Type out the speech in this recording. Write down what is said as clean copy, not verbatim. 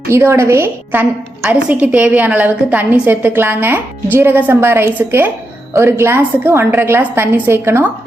இதோடவே அரிசிக்கு தேவையான அளவுக்கு தண்ணி சேர்த்துக்கலாங்க. ஜீரக சம்பா ரைஸுக்கு ஒரு கிளாஸுக்கு 1.5 கிளாஸ் தண்ணி சேர்க்கணும்.